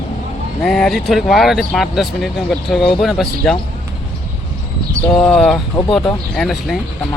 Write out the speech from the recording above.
ને હજી થોડીક વાર હતી, 5-10 મિનિટ, થોડોક ઊભો ને પછી જાઉં. તો ઊભો હતો એનએસ લઈ તમારે.